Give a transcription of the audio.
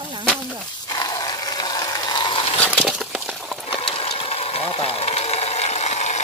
Nặng không rồi. Quá tài.